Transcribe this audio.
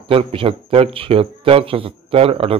75, 76, 77, 78।